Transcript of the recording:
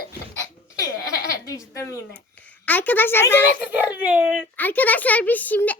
Düştüm yine. Arkadaşlar biz şimdi.